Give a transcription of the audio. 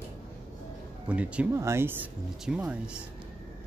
Bonito demais, bonito demais.